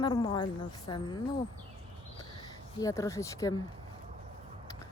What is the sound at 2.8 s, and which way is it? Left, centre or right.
Speech, centre.